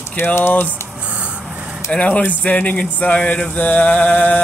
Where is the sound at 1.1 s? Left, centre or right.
Right.